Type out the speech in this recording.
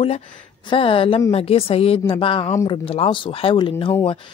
فلما جه سيدنا بقى عمرو بن العاص وحاول ان هو